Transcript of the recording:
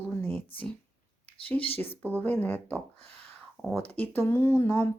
Полуниці. 6, 6,5 так. От, і тому нам